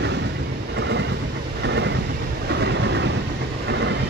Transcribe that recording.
(no speech)